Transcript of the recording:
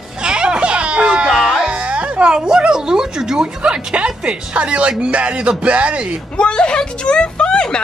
You guys! Oh, what a loser, dude. You got catfish. How do you like Maddie the Batty? Where the heck did you even find